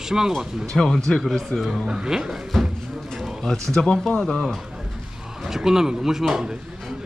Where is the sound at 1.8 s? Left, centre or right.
Centre.